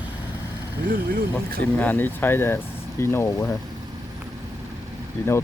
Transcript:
วัยรุ่นวัยรุ่น ทีมงานนี้ใช้แต่ฮีโน่เว้ย ฮีโน่